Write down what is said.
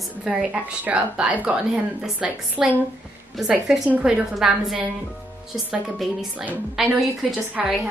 Very extra, but I've gotten him this like sling. It was like 15 quid off of Amazon, just like a baby sling. I know you could just carry him.